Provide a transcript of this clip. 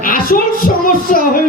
আসল সমস্যা হইল।